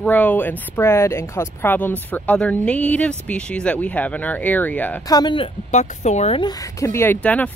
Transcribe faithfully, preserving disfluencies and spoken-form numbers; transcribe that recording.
Grow and spread and cause problems for other native species that we have in our area. Common buckthorn can be identified